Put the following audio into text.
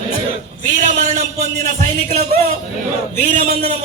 వీరమరణం పొందిన సైనికులకు, వీరమరణం.